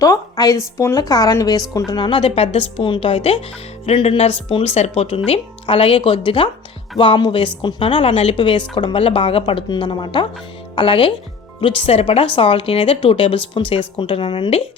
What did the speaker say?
5 స్పూన్ల కారాన్ని వేసుకుంటున్నాను. అదే పెద్ద స్పూన్తో అయితే 2.5 స్పూన్లు సరిపోతుంది. అలాగే కొద్దిగా వాము వేసుకుంటున్నాను. అలా నలిపి వేసుకోవడం వల్ల బాగా పడుతుందన్నమాట. అలాగే రుచి సరిపడా సాల్ట్ నేనైతే 2 టేబుల్ స్పూన్స్ వేసుకుంటున్నానండి.